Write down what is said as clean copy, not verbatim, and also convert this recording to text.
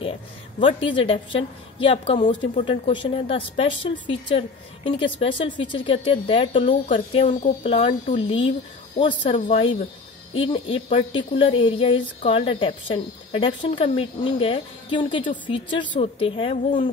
हैं। What is adaptation, ये आपका most important question है। The special feature, इनके स्पेशल फीचर कहते हैं that allow करते हैं उनको plant to live और survive in a particular area is called adaptation. Adaptation का मीनिंग है कि उनके जो फीचर्स होते हैं वो।